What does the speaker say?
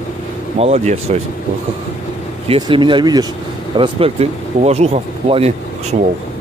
Молодец, то есть, если меня видишь, респект и уважуха в плане швов.